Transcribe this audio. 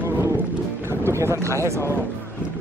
각도 계산 다 해서.